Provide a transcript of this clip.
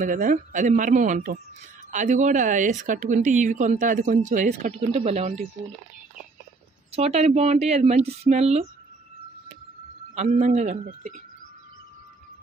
కదా, అది మర్మం అంటాం. అది కూడా వేసి కట్టుకుంటే ఇవి కొంత అది కొంచెం వేసి కట్టుకుంటే భలే ఉంటాయి పూలు. చూడటానికి బాగుంటాయి, అది మంచి స్మెల్, అందంగా కనపడతాయి.